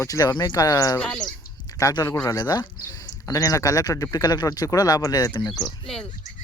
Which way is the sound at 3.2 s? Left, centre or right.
Left.